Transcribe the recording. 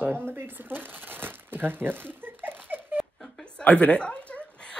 On the boobsicle. Okay, yep. I'm so Open it.